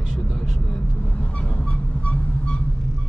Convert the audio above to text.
Еще дальше, наверное, туда направо.